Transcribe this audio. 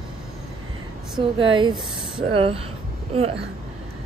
So guys.